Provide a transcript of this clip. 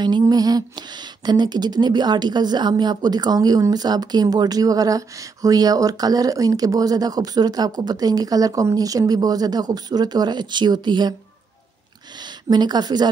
Lining में है। धनक के जितने भी आर्टिकल्स मैं आपको दिखाऊंगी उनमें सब की एम्ब्रॉयडरी वगैरह हुई है और कलर इनके बहुत ज़्यादा खूबसूरत, आपको पता है इनकी कलर कॉम्बिनेशन भी बहुत ज़्यादा खूबसूरत और अच्छी होती है। मैंने काफ़ी सारे।